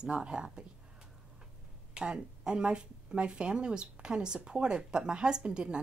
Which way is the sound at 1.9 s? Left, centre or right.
Centre.